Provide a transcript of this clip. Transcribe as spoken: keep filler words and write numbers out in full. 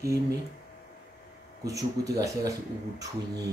Kimi kusho ukuthi kahle kahle ukuthunyiwe.